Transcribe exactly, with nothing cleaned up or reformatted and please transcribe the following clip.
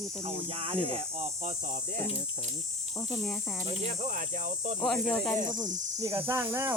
เอายาเนี่ยออกคอสอบเนี่ย โอ้สมัยสาร บางทีเขาอาจจะเอาต้น โอ้อันเดียวกันก็พุ่น นี่ก็สร้างหน้า